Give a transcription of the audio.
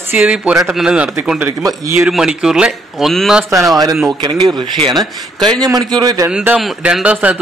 ചെറിയ പോരാട്ടം തന്നെ നടത്തിക്കൊണ്ടിരിക്കുമ്പോൾ ഈ ഒരു മണിക്കൂറിലെ ഒന്നാം സ്ഥാനം ആരും നോക്കുകയാണെങ്കിൽ ഋഷിയാണ്. കഴിഞ്ഞ മണിക്കൂറിൽ രണ്ടാം സ്ഥാനത്ത്.